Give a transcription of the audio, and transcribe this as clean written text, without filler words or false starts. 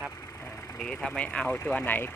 ครับหรือถ้าไม่เอาตัวไหน